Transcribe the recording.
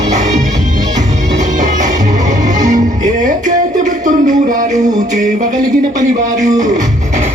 ఏ చేతి వృత్తులు నూరారు, చేయగలిగిన పనివారు.